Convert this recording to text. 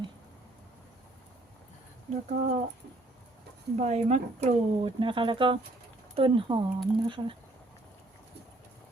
แล้วก็ ใบมะกรูดนะคะ แล้วก็ ต้นหอมนะคะ